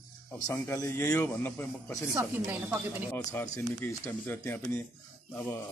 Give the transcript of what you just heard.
अब शङ्काले यही हो भन्न पनि कसरी सकिँदैन पक्कै पनि। अब छर छिमेकी इष्टमित्र त्यहाँ पनि अब।